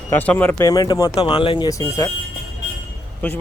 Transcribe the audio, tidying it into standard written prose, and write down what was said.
Customer payment మొత్తం online చేసింది sir. Push.